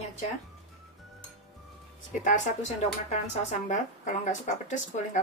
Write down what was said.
Aja. Sekitar 1 sendok makan saus sambal. Kalau nggak suka pedas boleh nggak.